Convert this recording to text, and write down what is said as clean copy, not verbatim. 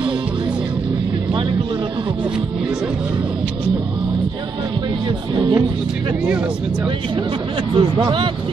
Malingu ratuką.